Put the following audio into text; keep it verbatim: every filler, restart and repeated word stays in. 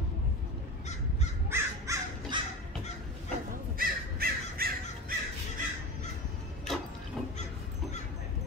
(no speech)